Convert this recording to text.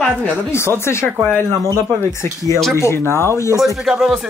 Só de você chacoalhar ele na mão dá pra ver que esse aqui é original e eu vou explicar pra vocês.